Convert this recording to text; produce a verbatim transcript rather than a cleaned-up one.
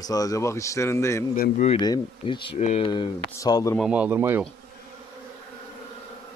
Sadece bak içlerindeyim. Ben böyleyim. Hiç e, saldırma maldırma yok.